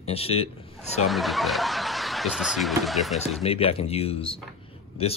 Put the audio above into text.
and shit. So I'm gonna get that just to see what the difference is. Maybe I can use this.